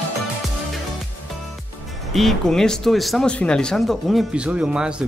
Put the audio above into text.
Y con esto estamos finalizando un episodio más de